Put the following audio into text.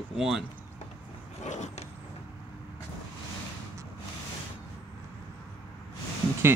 1. You can't.